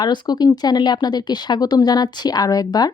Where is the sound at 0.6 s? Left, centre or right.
Left.